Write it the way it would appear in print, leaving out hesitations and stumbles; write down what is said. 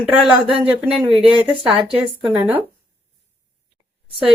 Control అవుతుందని చెప్పి నేను వీడియో అయితే స్టార్ట్ చేసుకున్నాను. సో.